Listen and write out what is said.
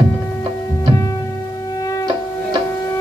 (no speech)